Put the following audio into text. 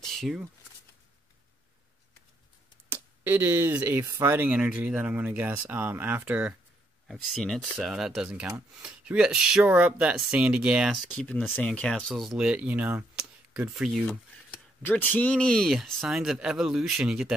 2. It is a fighting energy that I'm going to guess after I've seen it, so that doesn't count. So we got Shore Up that Sandygast, keeping the sandcastles lit, you know. Good for you. Dratini, Signs of Evolution. You get that.